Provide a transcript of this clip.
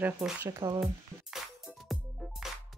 Hoşça kalın.